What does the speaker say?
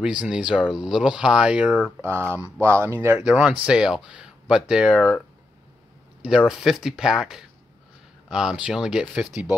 Reason these are a little higher, well, I mean, they're on sale, but they're a 50 pack, so you only get 50